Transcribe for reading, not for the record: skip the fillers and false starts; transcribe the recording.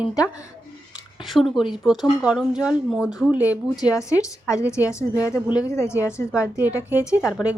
দিনটা শুরু করি। প্রথম গরম জল, মধু, লেবু, চিয়া সিডস। আজকে চিয়া সিডস ভেজাতে ভুলে গেছি, তাই চিয়া সিডস বাদ দিয়ে এটা খেয়েছি। তারপরে।